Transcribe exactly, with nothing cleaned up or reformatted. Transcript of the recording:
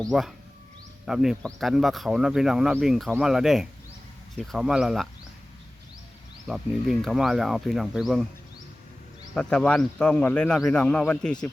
บ่ รอบนี้ประกันว่าเขาเนาะพี่น้องเนาะวิ่งเขามาและเด้ สิเขามาและละ รอบนี้วิ่งเขามาแล้วเอาพี่น้องไปเบิ่ง รัฐบาลต้องหมดเลยเนาะพี่น้องเนาะวันที่สิบ